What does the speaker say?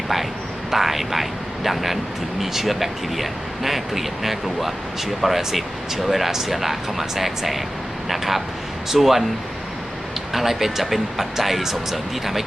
ไปตายไป ดังนั้นถึงมีเชื้อแบคทีเรียน่าเกลียดน่ากลัว เชื้อปรสิตเชื้อไวรัสเชื้อราเข้ามาแทรกแซงนะครับ ส่วน อะไรจะเป็นปัจจัยส่งเสริมที่ทำให้